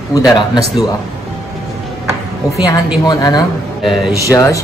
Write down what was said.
وذرة مسلوقة. وفي عندي هون أنا الدجاج.